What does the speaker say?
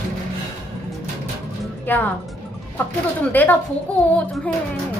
야, 밖에도 좀 내다보고 좀 해.